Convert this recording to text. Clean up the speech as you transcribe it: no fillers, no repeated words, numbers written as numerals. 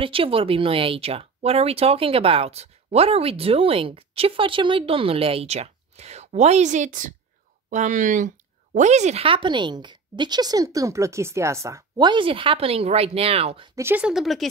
Ce vorbim noi aici? What are we talking about? What are we doing? Ce facem noi, domnule, aici? Why is it happening? De ce se întâmplă chestia asta? Why is it happening right now? De ce se întâmplă chestia